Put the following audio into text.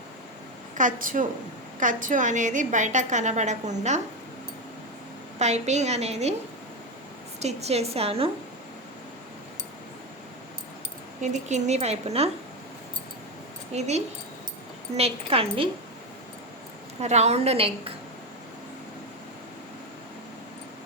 ఖర్చు అనేది బయట కనబడకుండా పైపింగ్ అనేది స్టిచ్ చేశాను. ఇది కింది వైపున, ఇది నెక్ అండి, రౌండ్ నెక్.